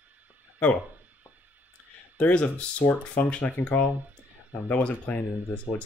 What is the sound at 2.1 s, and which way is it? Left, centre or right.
Speech, left.